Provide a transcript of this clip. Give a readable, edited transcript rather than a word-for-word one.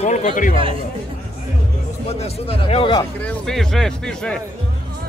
Koliko triba ovoga? Evo ga, stiže, stiže.